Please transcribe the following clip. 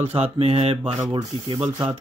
साथ में है, 12 वोल्ट की केबल साथ।